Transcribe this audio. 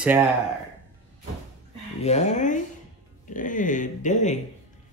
Tired. You alright? Yeah, day.